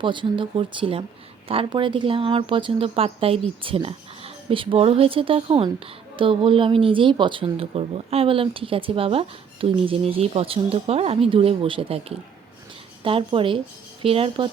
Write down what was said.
পছন্দ করছিলাম, তারপরে দেখলাম আমার পছন্দ পাত্তাই দিচ্ছে না। বেশ বড় হয়েছে তো এখন, তো বললো আমি নিজেই পছন্দ করব। আমি বললাম ঠিক আছে বাবা, তুই নিজে নিজেই পছন্দ কর, আমি দূরে বসে থাকি। তারপরে ফেরার পথ।